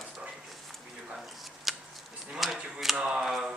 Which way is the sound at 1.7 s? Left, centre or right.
Centre.